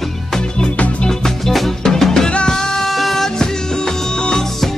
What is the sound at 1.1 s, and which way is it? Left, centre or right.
Music, centre.